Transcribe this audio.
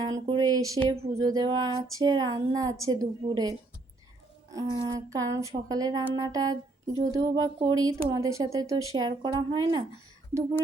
স্নান করে এসে পুজো দেওয়া আছে, রান্না আছে দুপুরে। কারণ সকালে রান্নাটা যদিও বা করি, তোমাদের সাথে তো শেয়ার করা হয় না। দুপুরে।